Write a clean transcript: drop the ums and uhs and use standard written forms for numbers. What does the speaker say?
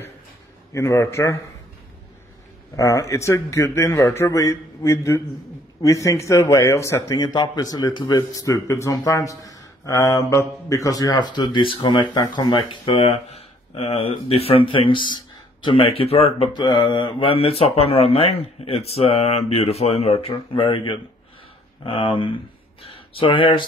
Inverter. It's a good inverter. We think the way of setting it up is a little bit stupid sometimes, but because you have to disconnect and connect different things to make it work. But when it's up and running, it's a beautiful inverter, very good. So here's